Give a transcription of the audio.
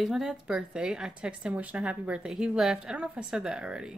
It's my dad's birthday. I text him wishing a happy birthday. He left. I don't know if I said that already.